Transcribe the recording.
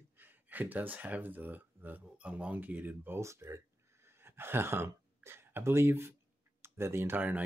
It does have the elongated bolster. I believe that the entire